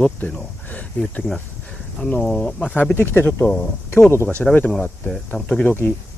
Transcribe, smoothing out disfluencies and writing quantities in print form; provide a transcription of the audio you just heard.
っていうのを言ってきます。まあ、錆びてきてちょっと強度とか調べてもらって、時々。